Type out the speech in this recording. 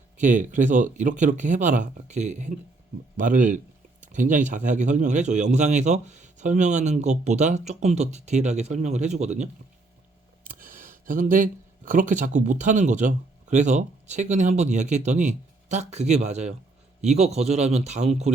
이렇게 그래서 이렇게 이렇게 해봐라 이렇게 말을 굉장히 자세하게 설명을 해줘. 영상에서 설명하는 것보다 조금 더 디테일하게 설명을 해주거든요. 자, 근데 그렇게 자꾸 못하는 거죠. 그래서 최근에 한번 이야기했더니 딱 그게 맞아요. 이거 거절하면 다음 콜이